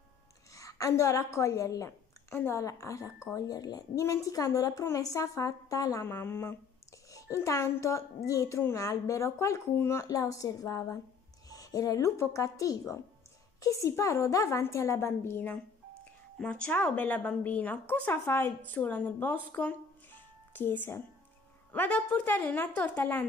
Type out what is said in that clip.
Andò a raccoglierle, dimenticando la promessa fatta alla mamma. Intanto, dietro un albero, qualcuno la osservava. Era il lupo cattivo, che si parò davanti alla bambina. Ma ciao, bella bambina, cosa fai sola nel bosco? Chiese. Vado a portare una torta alla